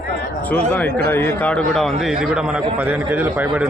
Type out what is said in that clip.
చూద్దాం, ఇక్కడ ఈ తాడు కూడా ఉంది. ఇది కూడా మనకు 15 కేజీలు పైబడి.